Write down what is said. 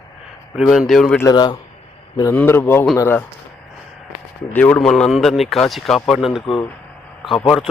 ప్రియమైన దేవుని బిడ్డలారా, మీరందరూ బాగున్నారా? దేవుడు మనల్ని అందరినీ కాచి కాపాడినందుకు, కాపాడుతూ.